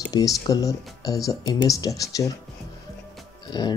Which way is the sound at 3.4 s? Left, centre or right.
Centre.